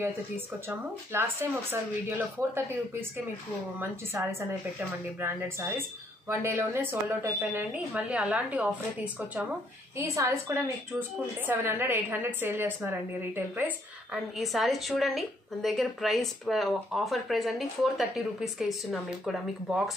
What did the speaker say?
అయితే తీసుకొచ్చాము. Last time ఒకసారి వీడియోలో 430 రూపీస్కే మీకు మంచి శారీస్ అనేవి పెట్టామండి. Branded saris one డేలోనే sold out అయిపోయినాయండి. మళ్ళీ అలాంటి ఆఫరే తీసుకొచ్చాము. ఈ శారీస్ కూడా మీకు చూసుకుంటే 700 800 సేల్ చేస్తున్నారండి retail price. And ఈ శారీస్ చూడండి, మన దగ్గర price offer price అండి 430 రూపీస్కే ఇస్తున్నాం. ఇవి కూడా మీకు బాక్స్.